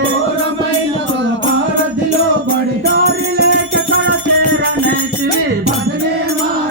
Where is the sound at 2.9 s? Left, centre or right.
Right.